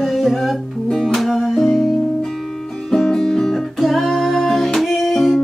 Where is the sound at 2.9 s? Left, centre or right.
Centre.